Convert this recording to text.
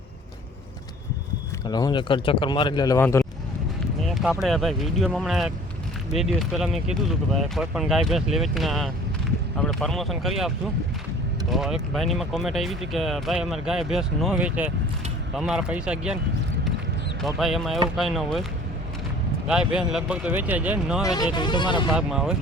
એટલે હું ચક્કર ચક્કર મારી લે એટલે વાંધો નહીં. એક આપણે ભાઈ વિડીયોમાં હમણાં 2 દિવસ પહેલાં મેં કીધું હતું કે ભાઈ, કોઈ પણ ગાય ભેંસ લેવેચના આપણે પ્રમોશન કરી આપશું. તો એક ભાઈનીમાં કોમેન્ટ આવી હતી કે ભાઈ, અમારે ગાય ભેંસ ન વેચે તો અમારા પૈસા ગયા ને. તો ભાઈ, એમાં એવું કાંઈ ન હોય. ગાય ભેંસ લગભગ તો વેચાઈ જાય, ન વેચાય તો એ તમારા ભાગમાં હોય.